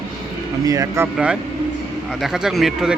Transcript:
আমি একা প্রায়। আর দেখা যাক মেট্রোতে।